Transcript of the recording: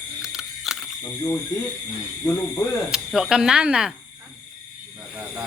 น้องอยู่ที่อยู่ลุงเพื่อ หลวกำนันน่ะ ได้